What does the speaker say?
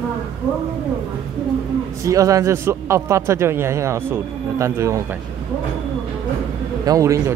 C234 879沿线速，单独用关系。1509。